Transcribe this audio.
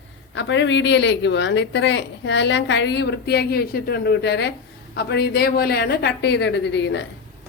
അപ്പോൾ വീഡിയോയിലേക്ക് പോകാം. ഇത്രയും ഇതെല്ലാം കഴുകി വൃത്തിയാക്കി വെച്ചിട്ടുണ്ട് കൂട്ടുകാരെ. അപ്പോൾ ഇതേപോലെയാണ് കട്ട് ചെയ്തെടുത്തിരിക്കുന്നത്.